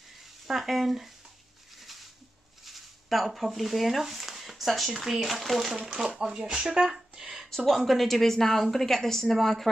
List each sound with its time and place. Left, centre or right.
0.5 s a woman's voice: centre
1.8 s a sound: centre
2.6 s a woman's voice: centre
6.0 s a woman's voice: centre